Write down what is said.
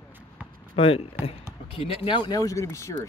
But Okay, now he's going to be serious.